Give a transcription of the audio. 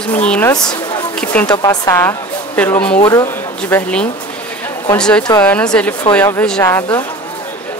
Os meninos que tentou passar pelo muro de Berlim, com 18 anos, ele foi alvejado.